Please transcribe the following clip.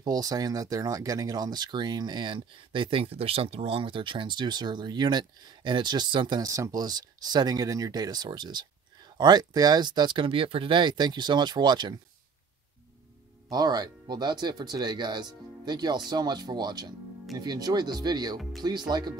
Saying that they're not getting it on the screen and they think that there's something wrong with their transducer or their unit, and it's just something as simple as setting it in your data sources. All right, guys, that's going to be it for today. Thank you so much for watching. All right, well, that's it for today, guys. Thank you all so much for watching. And if you enjoyed this video, please like it.